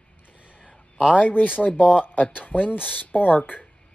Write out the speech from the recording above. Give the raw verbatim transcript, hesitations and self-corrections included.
I recently bought a Twin Spark.